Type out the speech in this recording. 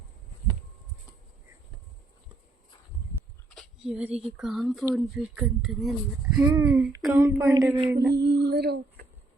ಇವರಿಗೆ ಕಾಂಪೌಂಡ್ ಬೇಕಂತಾನೆ ಇಲ್ಲ. ಕಾಂಪೌಂಡ್ ಬೇಡ. Full rock.